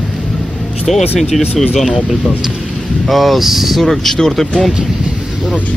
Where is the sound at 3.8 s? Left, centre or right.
Centre.